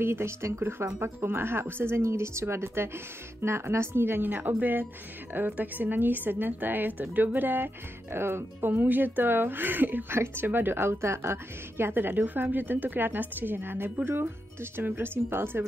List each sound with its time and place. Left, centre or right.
0.0 s a woman's voice: right